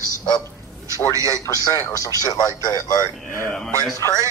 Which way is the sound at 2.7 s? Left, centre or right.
Left.